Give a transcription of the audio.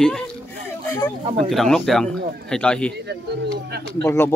An ti lang lawk teh ang hei tlai hi bawlhhlawh.